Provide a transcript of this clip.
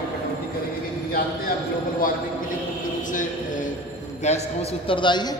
कटौती करेंगे। क्योंकि जानते हैं आप ग्लोबल वार्मिंग के लिए मुख्य रूप से गैस कौन सी उत्तरदायी है?